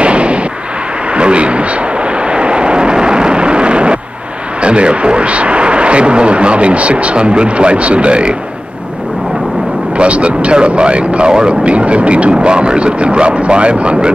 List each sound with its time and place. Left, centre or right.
0.0 s artillery fire: right
1.1 s vehicle: right
4.6 s speech: right
9.9 s speech: right